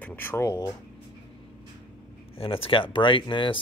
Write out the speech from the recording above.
Control. And it's got brightness.